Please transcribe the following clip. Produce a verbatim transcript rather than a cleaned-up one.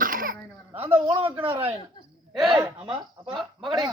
நான் தான் ஓணமக்கு நாராயணன். ஏய். ஆமா அப்பா. மகனே.